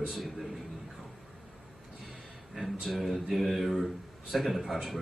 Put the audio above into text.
In the clinical. And the second part.